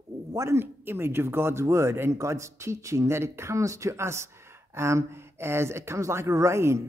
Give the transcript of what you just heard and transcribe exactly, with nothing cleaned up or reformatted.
What an image of God's word and God's teaching, that it comes to us um, as it comes like rain.